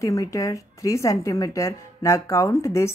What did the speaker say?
Centimeter, 3 centimeter. Now count this.